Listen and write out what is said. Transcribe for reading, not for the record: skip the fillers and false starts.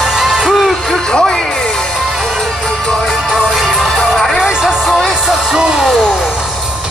フック来い。あれはさそうえさそう。